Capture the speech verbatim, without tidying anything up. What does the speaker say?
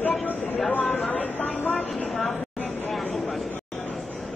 Scheduled to go online by March two thousand ten.